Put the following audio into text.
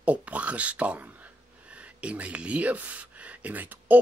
Opgestaan en hy leef en hy het